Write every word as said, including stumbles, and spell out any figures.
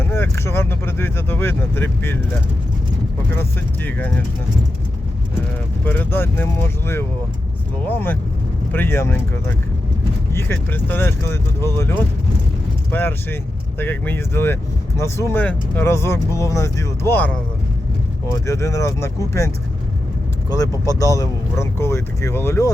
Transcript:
Ну, якщо гарно придивитися, то видно Трипілля. По красоті, звісно. Е, Передати неможливо словами. Приємненько так. Їхати, представляєш, коли тут голольот перший, так як ми їздили на Суми, разок було в нас діло, два рази. От, і один раз на Куп'янськ, коли попадали в ранковий такий голольот.